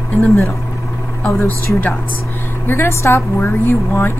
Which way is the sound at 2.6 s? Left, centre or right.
Left.